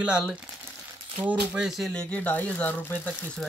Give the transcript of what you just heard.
फिलहाल 100 रुपये से लेके 2500 रुपये तक की।